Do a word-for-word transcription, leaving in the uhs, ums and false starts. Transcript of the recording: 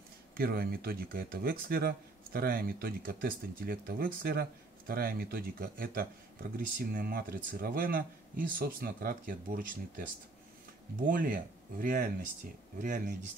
Первая методика — это Векслера, вторая методика — тест интеллекта Векслера, вторая методика — это прогрессивные матрицы Равена и, собственно, краткий отборочный тест. Более в реальности, в реальной действительности.